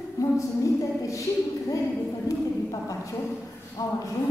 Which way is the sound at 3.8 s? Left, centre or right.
Left.